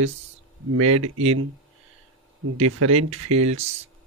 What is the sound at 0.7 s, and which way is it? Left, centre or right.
Speech, right.